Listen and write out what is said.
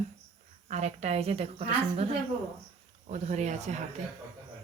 আর একটা এই যে দেখো কত সুন্দর ও ধরে আছে হাতে।